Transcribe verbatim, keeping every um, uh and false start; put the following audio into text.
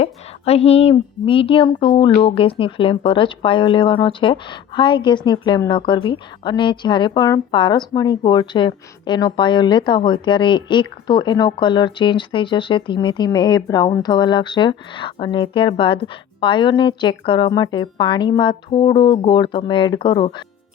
અહીં medium two લો ગેસની flame પર જ પાયો લેવાનો છે, હાઈ ગેસની ફ્લેમ ન કરવી. અને જ્યારે પણ પારસમણી ગોળ છે એનો પાયો લેતા હોય ત્યારે એક તો એનો કલર ચેન્જ થઈ જશે, ધીમે ધીમે એ બ્રાઉન થવા લાગશે. અને ત્યારબાદ પાયોને ચેક કરવા માટે પાણીમાં થોડો ગોળ તમે એડ કરો.